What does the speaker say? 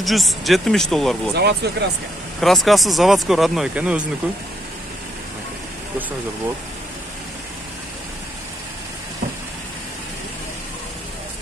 170 доллар болот. Заводской краска. Краскасы заводской, родной экен, өзүнүкү. Көрсөңүздөр болот.